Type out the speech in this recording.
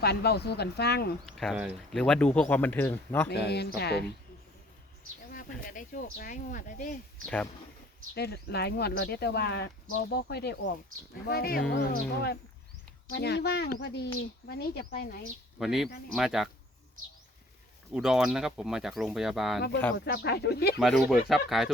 ฝันเว้าสู่กันฟัง ครับ ใช่ หรือว่าดูเพื่อความบันเทิงเนาะ แม่นค่ะ ครับผม แต่ว่าเพิ่นก็ได้โชคหลายงวดแล้วเด้ ครับ ได้หลายงวดแล้วเด้แต่ว่าบ่ค่อยได้ออก ไม่ค่อยได้ออก เพราะว่า วันนี้ว่างพอดี วันนี้จะไปไหน วันนี้มาจากอุดรนะครับ ผมมาจากโรงพยาบาล มาเบิ่งเบิกทรัพย์ขายทุเรียน มาดูเบิกทรัพย์ขาย